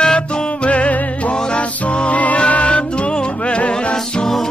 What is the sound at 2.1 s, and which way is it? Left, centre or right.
Music, left.